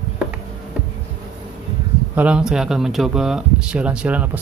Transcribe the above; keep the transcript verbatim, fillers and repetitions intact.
Sekarang saya akan mencoba siaran-siaran apa.